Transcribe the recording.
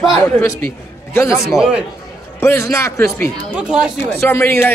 More crispy because it's small, but it's not crispy. What class are you in? So I'm rating that.